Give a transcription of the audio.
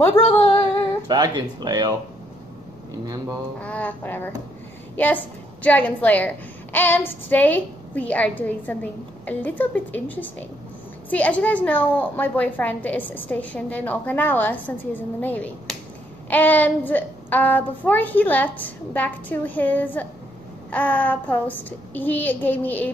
My brother! Dragonslayer. Remember? Whatever. Yes, Dragonslayer. And today we are doing something a little bit interesting. See, as you guys know, my boyfriend is stationed in Okinawa since he's in the Navy. And before he left back to his post, he gave me a